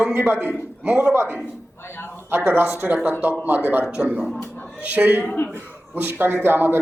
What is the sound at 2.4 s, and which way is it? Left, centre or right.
A man's voice, right.